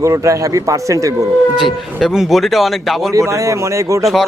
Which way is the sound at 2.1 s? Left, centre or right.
Centre.